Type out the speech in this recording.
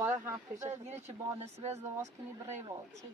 هم پیش دیگه که با نسبه ازدواج کنی بری.